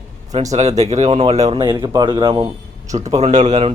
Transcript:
friends, అలాగే దగ్గరగా ఉన్న వాళ్ళు ఎవరన్నా ఎనికేపాడు గ్రామం చుట్టుపక్కల ఉండేవాళ్ళు కానివ్వండి,